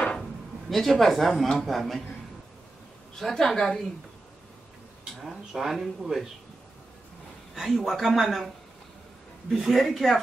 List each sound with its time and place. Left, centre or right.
0.0 s a sound: centre
0.7 s speech: centre
3.2 s a woman's voice: centre
5.1 s speech: centre
7.5 s speech: centre
9.5 s speech: centre